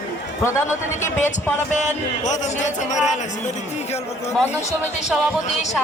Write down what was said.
প্রধান অতিথিকে বেজ পড়াবেন বন্ধন সমিতির সভাপতি।